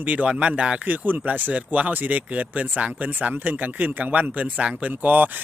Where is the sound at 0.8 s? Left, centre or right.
Right.